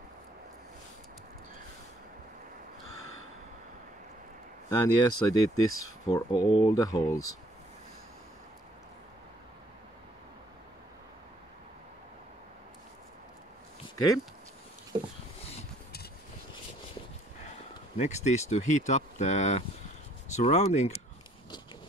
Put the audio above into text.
And yes, I did this for all the holes. Okay. Next is to heat up the surrounding.